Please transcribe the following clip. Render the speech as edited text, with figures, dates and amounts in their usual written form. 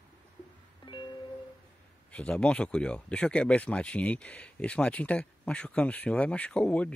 Você tá bom, seu Curió? Deixa eu quebrar esse matinho aí. Esse matinho tá machucando o senhor, vai machucar o olho.